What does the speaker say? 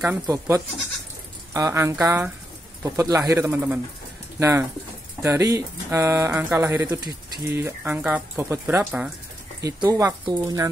Bobot angka bobot lahir teman-teman. Nah, dari angka lahir itu di angka bobot berapa, itu waktu.